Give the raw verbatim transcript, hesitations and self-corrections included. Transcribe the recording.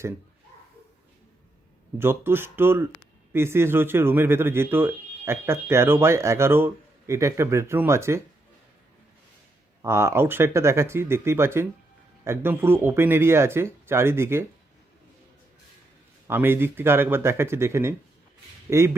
যথেষ্ট স্পেসিয়াস রয়েছে রুমের ভেতরে, যেহেতু একটা তেরো বাই এগারো এটা একটা বেডরুম আছে। আর আউটসাইডটা দেখাচ্ছি, দেখতেই পাচ্ছেন একদম পুরো ওপেন এরিয়া আছে চারিদিকে। আমি এই দিক থেকে আরেকবার দেখাচ্ছি, দেখে নিন। এই।